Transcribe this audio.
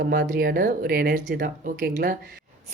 மாதிரியான ஒரு எனர்ஜி தான். ஓகேங்களா?